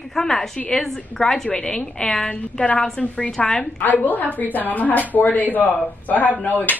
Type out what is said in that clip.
Come at. She is graduating and gonna have some free time. I will have free time. I'm gonna have 4 days off, so I have no excuse.